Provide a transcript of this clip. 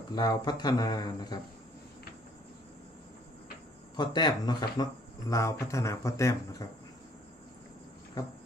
ลาวพัฒนานะครับ พ่อแต้มเนาะครับเนาะลาวพัฒนาพ่อแต้มนะครับ ครับ